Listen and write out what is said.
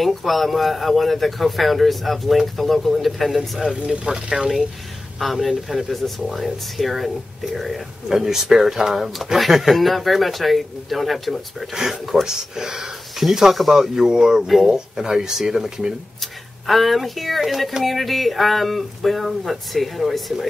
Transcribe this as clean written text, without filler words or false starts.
Well, I'm one of the co-founders of LINC, the Local Independents of Newport County, an independent business alliance here in the area. And your spare time? Not very much. I don't have too much spare time. Of course. Yeah. Can you talk about your role and how you see it in the community? Here in the community, well, let's see, how do I see